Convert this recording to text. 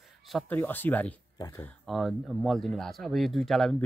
70-80 भारी मल दिनुभएको छ। अब यो दुइटालाई पनि।